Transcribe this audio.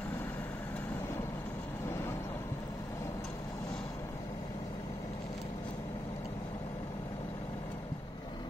(no speech)